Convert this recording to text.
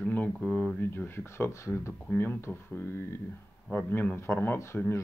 Много видеофиксации документов и обмен информацией между.